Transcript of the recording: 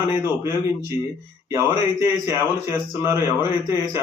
అనేది ఉపయోగించి ఎవరైతే సేవలు చేస్తున్నారో, ఎవరైతే